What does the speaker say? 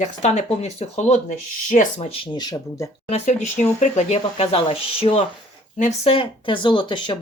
Як стане повністю холодне, ще смачніше буде. На сьогоднішньому прикладі я показала, що не все те золото, що